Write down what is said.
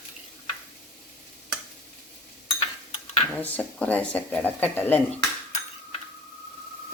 കുറേശ്ശെ കുറേശ്ശെ കിടക്കട്ടല്ലേ.